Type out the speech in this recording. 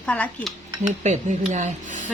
ภารกิจ นี่เป็ดนี่คุณยาย